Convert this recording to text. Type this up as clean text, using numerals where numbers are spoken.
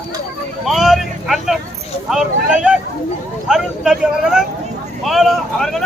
மாரி அண்ணன் அவர் பிள்ளையர் அருண் தம்பி அவர்களும் பாலா அவர்களும்.